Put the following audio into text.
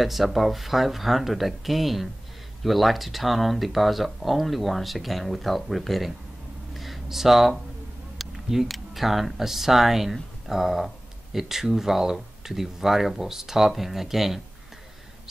It's above 500 again, you would like to turn on the buzzer only once again without repeating. So you can assign a 2 value to the variable stopping again.